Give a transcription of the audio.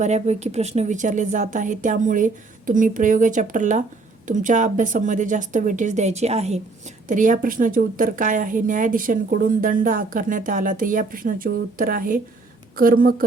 बऱ्यापैकी प्रश्न विचारले जात आहे, त्यामुळे तुम्ही प्रयोग या चॅप्टरला तुमच्या अभ्यासामध्ये जास्त वेटेज द्यायची आहे. तर या प्रश्नाचे उत्तर काय आहे? न्यायाधीशांकडून दंड आकारण्यात आला. तर या प्रश्नाचे उत्तर आहे कर्म.